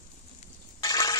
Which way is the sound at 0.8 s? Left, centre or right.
Centre.